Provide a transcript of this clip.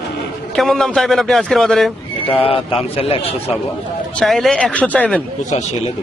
কেমন দাম চাইবেন আপনি আজকের বাজারে? এটা দাম চাইলে 100 চাবো। চাইলে 100 চাইবেন। 85 হলে।